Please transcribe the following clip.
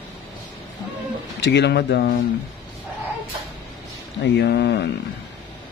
Sige lang, madam. Ayan.